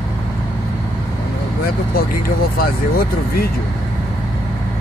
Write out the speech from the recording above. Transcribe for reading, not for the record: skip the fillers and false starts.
Aguenta um pouquinho que eu vou fazer outro vídeo.